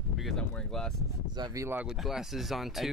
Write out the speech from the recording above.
Because I'm wearing glasses. Is that vlog with glasses on too?